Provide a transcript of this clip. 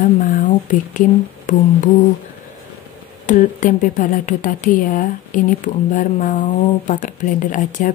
Mau bikin bumbu tempe balado tadi ya. Ini Bu Embar mau pakai blender aja.